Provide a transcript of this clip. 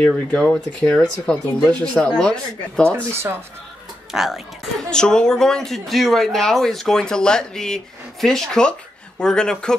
Here we go with the carrots. Look how delicious that looks. Thoughts? It's going to be soft. I like it. So what we're going to do right now is going to let the fish cook. We're going to cook.